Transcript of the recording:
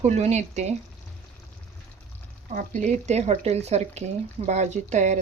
फुलून येते. आपली इथे हॉटेलसारखी भाजी तयार.